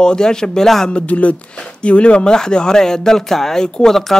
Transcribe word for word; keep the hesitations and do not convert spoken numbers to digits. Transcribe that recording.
Odayaasha beelaha Mudulood iyo weliba madaxdii hore ee dalka ay ku wada.